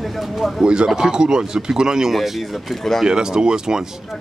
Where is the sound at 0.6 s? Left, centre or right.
Centre.